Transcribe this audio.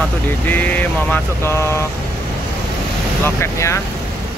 Untuk Didi mau masuk ke loketnya.